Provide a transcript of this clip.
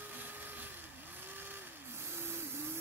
(no speech)